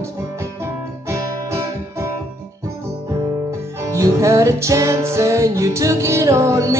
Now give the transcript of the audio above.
You had a chance and you took it on me.